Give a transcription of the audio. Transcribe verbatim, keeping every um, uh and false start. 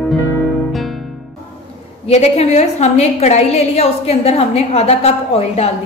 ये देखें व्यूअर्स, हमने एक कढ़ाई ले लिया, उसके अंदर हमने आधा कप ऑयल डाल दिया।